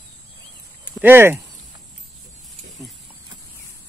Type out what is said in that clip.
De.